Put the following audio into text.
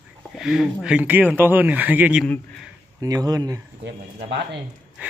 Hình kia còn to hơn, hình kia nhìn nhiều hơn này. Của em phải ra bát đây.